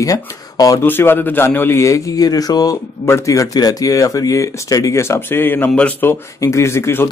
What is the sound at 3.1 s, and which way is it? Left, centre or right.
Speech, left.